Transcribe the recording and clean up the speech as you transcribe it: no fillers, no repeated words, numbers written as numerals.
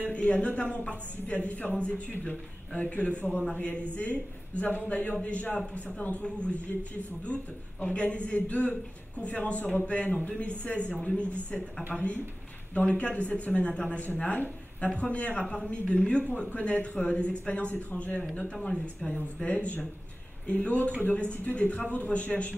Et a notamment participé à différentes études que le Forum a réalisées. Nous avons d'ailleurs déjà, pour certains d'entre vous, vous y étiez sans doute, organisé deux conférences européennes en 2016 et en 2017 à Paris, dans le cadre de cette semaine internationale. La première a permis de mieux connaître les expériences étrangères et notamment les expériences belges, et l'autre de restituer des travaux de recherche.